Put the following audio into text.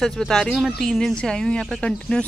सच बता रही हूँ, मैं 3 दिन से आई हूँ यहाँ पे कंटिन्यूस।